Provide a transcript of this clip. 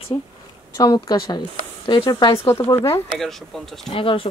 চমৎকার শাড়ি। তো এটার প্রাইস কত পড়বে? 1150 টাকা। 1100।